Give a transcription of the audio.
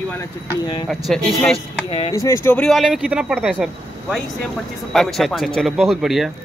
वाला चटनी है। अच्छा, इसमें स्ट्रॉबेरी वाले में कितना पड़ता है सर? वही सेम 25 रुपये। अच्छा, चलो बहुत बढ़िया।